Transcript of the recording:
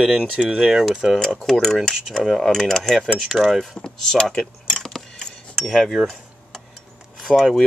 Fit into there with a quarter inch, I mean a half inch drive socket. You have your flywheel.